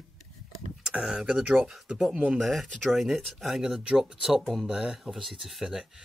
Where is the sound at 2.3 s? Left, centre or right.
Centre.